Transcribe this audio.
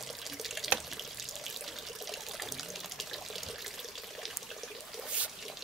(no speech)